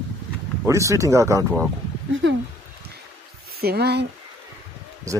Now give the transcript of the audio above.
Oli sweet ng'akantu ako. Simanyi. Nze.